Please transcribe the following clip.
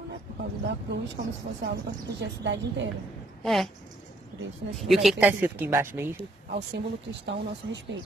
Né? Por causa da cruz, como se fosse algo para proteger a cidade inteira. É. Por isso, nesse E o que que tá escrito aqui embaixo mesmo? Ao símbolo cristão, nosso respeito.